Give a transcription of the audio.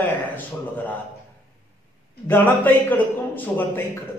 சொல்லுகிறார். தனத்தை கெடுக்கும், சுகத்தை கெடுக்கும்.